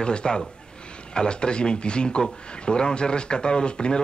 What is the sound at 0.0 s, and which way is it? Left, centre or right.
A man's voice, left.